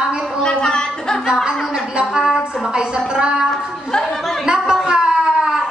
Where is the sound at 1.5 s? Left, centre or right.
Right.